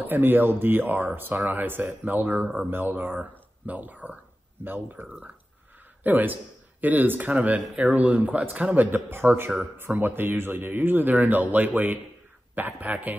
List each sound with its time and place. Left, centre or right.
0.0 s speech: right
6.0 s speech: right